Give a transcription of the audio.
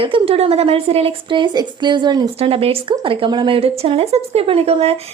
Welcome to நம்ம Tamil serial express. Exclusive and instant அப்டேட்ஸ்க்கு மறக்காம நம்ம யூடியூப் சேனலை சப்ஸ்கிரைப் பண்ணிக்கோங்க.